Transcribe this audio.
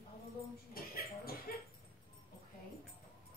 All alone tonight, okay? Okay?